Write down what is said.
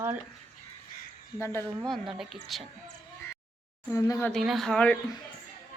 Hall, இந்தாண்ட room, அந்தாண்ட kitchen. இது வந்து பார்த்தீங்கன்னா ஹால்.